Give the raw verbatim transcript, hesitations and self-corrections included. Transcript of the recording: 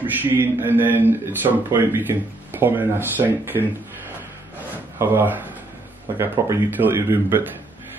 Machine, and then at some point we can plumb in a sink and have a like a proper utility room, but.